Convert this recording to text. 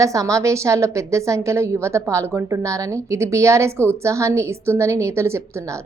సమావేశాల్లో పెద్ద సంఖ్యలో యువత పాల్గొంటున్నారని, ఇది బీఆర్ఎస్కు ఉత్సాహాన్ని ఇస్తుందని నేతలు చెబుతున్నారు.